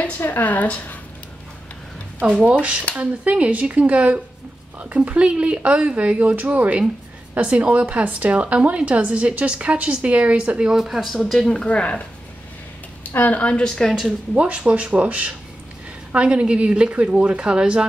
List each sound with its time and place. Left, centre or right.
0.2 s speech: left
3.0 s speech: right
10.7 s speech: centre
11.5 s speech: left
13.1 s speech: left
13.4 s speech: left
13.7 s speech: centre
14.0 s speech: right